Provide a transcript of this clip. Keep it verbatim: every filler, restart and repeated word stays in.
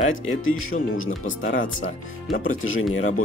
Это еще нужно постараться. На протяжении рабочего